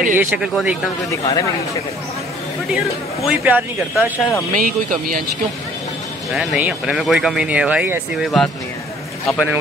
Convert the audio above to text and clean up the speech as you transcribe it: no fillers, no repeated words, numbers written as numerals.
ये शक्ल कौन एकदम कोई दिखा रहा है मेरी शक्ल? बट यार कोई प्यार नहीं करता, शायद हम में ही कोई कमी है। अंश क्यों? है नहीं, अपने में कोई कमी नहीं है भाई, ऐसी कोई बात नहीं है अपने में।